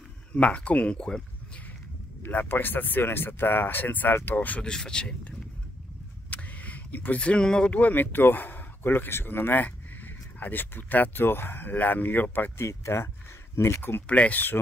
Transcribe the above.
Ma comunque la prestazione è stata senz'altro soddisfacente. In posizione numero 2 metto quello che secondo me ha disputato la miglior partita nel complesso.